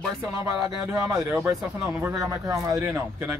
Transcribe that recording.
O Barcelona vai lá ganhar do Real Madrid. Aí o Barcelona fala, não, não vou jogar mais com o Real Madrid não, porque nós